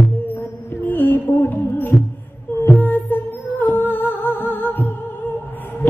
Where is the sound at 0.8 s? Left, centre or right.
Left.